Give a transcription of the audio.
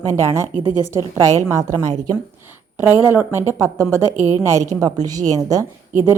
ആണ്. ഇത് ജസ്റ്റ് ഒരു ട്രയൽ മാത്രമായിരിക്കും. ട്രയൽ അലോട്ട്മെൻറ്റ് 19/7-നായിരിക്കും പബ്ലിഷ് ചെയ്യുന്നത്. ഇതൊരു